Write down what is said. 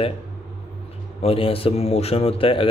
है और यहाँ सब मोशन होता है। अगर।